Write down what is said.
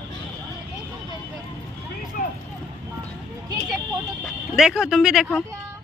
देखो, तुम भी देखो।